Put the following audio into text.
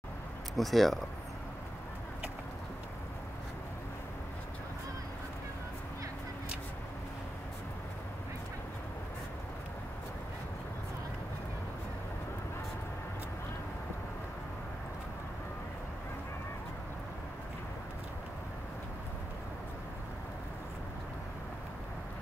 오세요.